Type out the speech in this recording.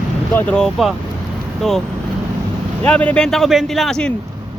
Ito, tropa. Ito. Yan, binibenta ko 20 lang asin.